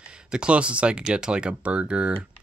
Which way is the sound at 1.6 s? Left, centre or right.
Right.